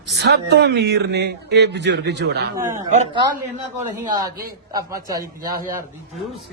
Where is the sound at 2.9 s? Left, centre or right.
Right.